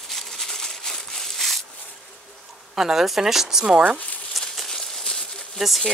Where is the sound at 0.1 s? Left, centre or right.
Centre.